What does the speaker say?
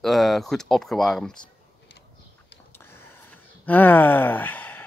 goed opgewarmd. Ah.